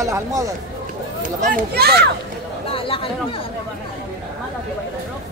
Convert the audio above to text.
Las almohadas, que las vamos a ocupar.